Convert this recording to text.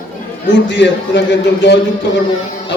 Vote দিয়ে ওনাকে জয়যুক্ত করবো।